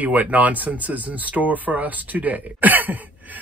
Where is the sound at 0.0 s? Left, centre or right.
Right.